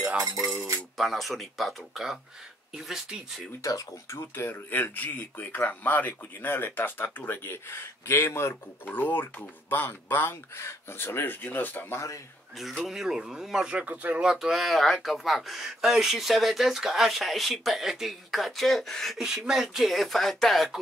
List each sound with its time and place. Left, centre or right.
0.9 s speech: centre
3.6 s speech: left
4.2 s speech: left
12.8 s speech: centre
13.7 s speech: right
14.2 s speech: centre
19.1 s speech: centre